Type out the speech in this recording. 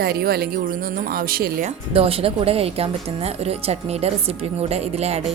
അരിയോ അല്ലെങ്കിൽ ഉഴുന്നൊന്നും ആവശ്യമില്ല. ദോശയുടെ കൂടെ കഴിക്കാൻ പറ്റുന്ന ഒരു ചട്നിയുടെ റെസിപ്പിയും കൂടെ ഇതിൽ ആഡ്.